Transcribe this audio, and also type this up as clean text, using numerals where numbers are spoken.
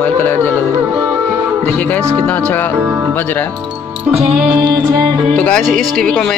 Mobile का light जला देगा। देखिए गाइस कितना अच्छा बज रहा है। तो गाइस इस टीवी को मैं